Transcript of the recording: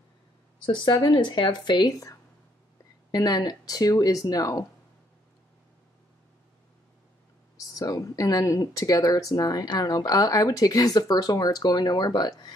So 7 is have faith, and then 2 is no. So, and then together it's 9. I don't know, but I would take it as the first one where it's going nowhere, but.